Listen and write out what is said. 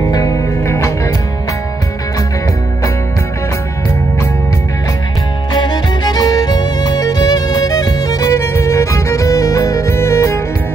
(no speech)